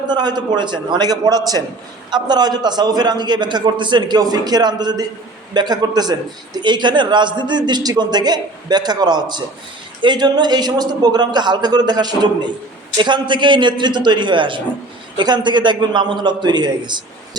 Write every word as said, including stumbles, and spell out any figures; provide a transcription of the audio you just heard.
আপনারা হয়তো পড়েছেন, অনেকে পড়াচ্ছেন, আপনারা হয়তো তাসাউফের আঙ্গিকে ব্যাখ্যা করতেছেন, কেউ ফিকহের আন্দাজে ব্যাখ্যা করতেছেন। তো এইখানে রাজনীতির দৃষ্টিকোণ থেকে ব্যাখ্যা করা হচ্ছে। এই জন্য এই সমস্ত প্রোগ্রামকে হালকা করে দেখার সুযোগ নেই। এখান থেকেই নেতৃত্ব তৈরি হয়ে আসবে। এখান থেকে দেখবেন মামুনুল হক তৈরি হয়ে গেছে।